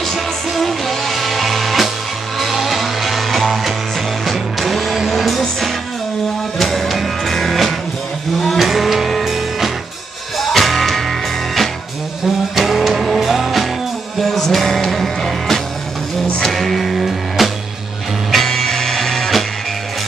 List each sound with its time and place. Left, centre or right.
0.5 s music: centre
14.2 s music: centre
16.3 s music: centre
16.5 s music: centre
18.3 s music: centre